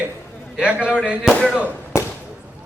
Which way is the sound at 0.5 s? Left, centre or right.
Centre.